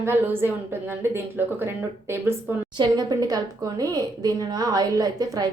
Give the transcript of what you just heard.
లూజే ఉంటుందండి. దీంట్లో ఒక 2 టేబుల్ స్పూన్ శనగపిండి కలుపుకొని దీనిలో ఆయిల్లో అయితే ఫ్రై.